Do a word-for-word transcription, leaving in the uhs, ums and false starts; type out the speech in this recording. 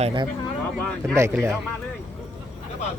นะครับ เพิ่นได้กันแล้ว